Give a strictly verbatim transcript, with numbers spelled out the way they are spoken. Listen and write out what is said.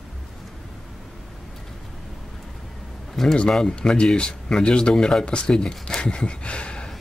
Ну, не знаю, надеюсь. Надежда умирает последней.